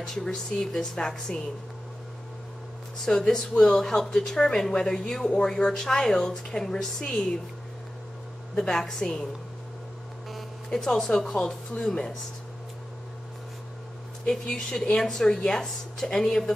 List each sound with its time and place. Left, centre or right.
0.0 s speech: centre
3.1 s speech: centre
8.5 s speech: centre
10.7 s speech: centre
11.3 s speech: left
14.3 s speech: centre